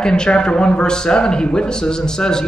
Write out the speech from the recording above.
In chapter 1, verse 7, he witnesses and says,